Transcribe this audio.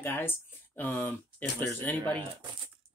Guys, if there's anybody...